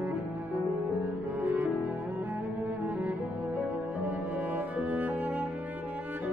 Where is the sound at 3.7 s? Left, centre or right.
Right.